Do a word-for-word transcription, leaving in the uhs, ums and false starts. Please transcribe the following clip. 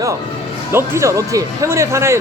럭키죠, 럭키. 행운의 사나이.